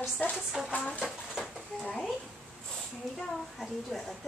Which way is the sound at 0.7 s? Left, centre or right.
Left.